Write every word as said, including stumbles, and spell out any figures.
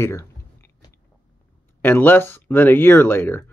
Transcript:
And less than a year later,